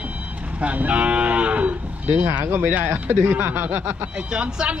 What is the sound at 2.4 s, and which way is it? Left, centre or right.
Speech, right.